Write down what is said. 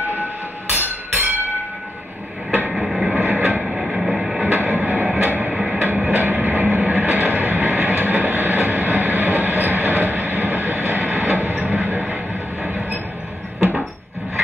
(no speech)